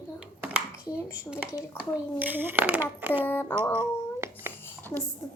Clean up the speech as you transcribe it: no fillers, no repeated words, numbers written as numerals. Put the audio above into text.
Bakayım, şunu da geri koyayım yerine, fırlattım. Ay. Nasıl?